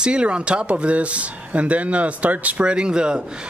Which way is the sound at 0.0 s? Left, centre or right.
Right.